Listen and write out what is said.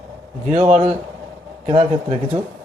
গৃহবাড়ি কেনার ক্ষেত্রে কিছু।